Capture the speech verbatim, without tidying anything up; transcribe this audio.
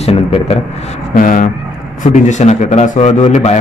ಅಂತ ಕರೀತಾರೆ. Food injection ಆಗ್ತೈತಲ್ಲ, so ಅದು ಅಲ್ಲಿ ಬಾಯ.